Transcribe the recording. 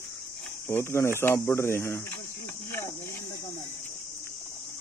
बहुत घने सांप बढ़ रहे हैं।